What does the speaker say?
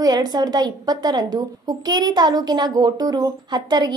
2020ರಂದು ಹುಕ್ಕೇರಿ ತಾಲೂಕಿನ ಗೋಟೂರು, ಹತ್ತರಗಿ.